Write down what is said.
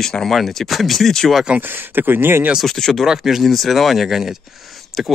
нормально, типа, бери, чувак. Он такой, не, слушай, ты что, дурак, мне же не на соревнования гонять. Так вот.